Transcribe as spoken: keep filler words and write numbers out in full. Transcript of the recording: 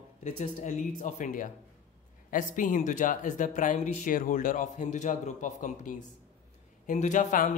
Richest elites of India. S P Hinduja is the primary shareholder of Hinduja Group of Companies. Hinduja family.